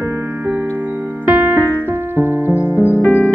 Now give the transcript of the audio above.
(no speech)